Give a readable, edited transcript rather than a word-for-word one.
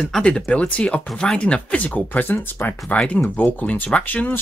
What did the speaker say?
An added ability of providing a physical presence by providing vocal interactions.